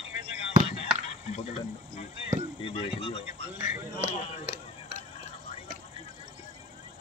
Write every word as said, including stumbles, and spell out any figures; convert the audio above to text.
बगलन ये देख लियो।